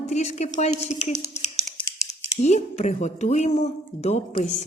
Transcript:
Трішки пальчики і приготуємо до письма.